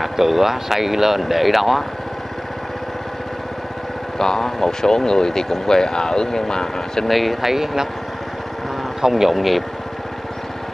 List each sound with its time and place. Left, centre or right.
0.0 s speech: centre
4.2 s speech: centre
7.1 s speech: centre
7.4 s speech: centre
9.1 s speech: centre